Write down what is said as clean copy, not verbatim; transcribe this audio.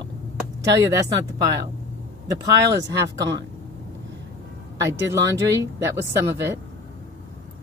Tell you that's not the pile. The pile is half gone. I did laundry. That was some of it.